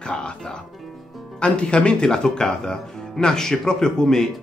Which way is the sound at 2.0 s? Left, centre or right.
Centre.